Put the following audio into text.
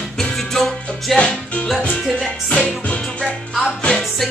If you don't object, let's connect. Say to a direct object. Say.